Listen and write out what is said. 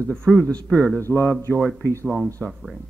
The fruit of the Spirit is love, joy, peace, long-suffering.